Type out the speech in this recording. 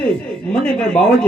મને કઈ બાવાજી.